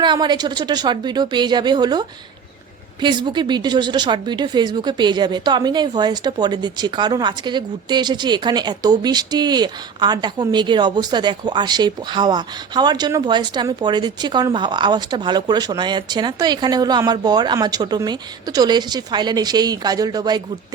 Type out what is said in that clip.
আমার এই ছোটো ছোটো শর্ট ভিডিও পেয়ে যাবে হলো ফেসবুকে, ভিডিও ছোটো ছোটো শর্ট ভিডিও ফেসবুকে পেয়ে যাবে। তো আমি না এই ভয়েসটা পরে দিচ্ছি, কারণ আজকে যে ঘুরতে এসেছি এখানে এত বৃষ্টি, আর দেখো মেঘের অবস্থা দেখো, আর সেই হাওয়ার জন্য ভয়েসটা আমি পরে দিচ্ছি, কারণ আওয়াজটা ভালো করে শোনা যাচ্ছে না। তো এখানে হলো আমার বর, আমার ছোটো মেয়ে, তো চলে এসেছি ফাইনালি সেই গজলডোবায় ঘুরতে।